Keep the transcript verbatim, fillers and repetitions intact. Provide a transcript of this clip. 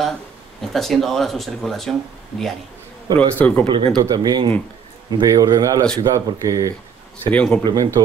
Está haciendo ahora su circulación diaria. Bueno, esto es un complemento también de ordenar la ciudad, porque sería un complemento.